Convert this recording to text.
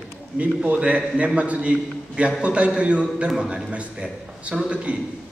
民放で年末に白虎隊というドラマがありまして、その時。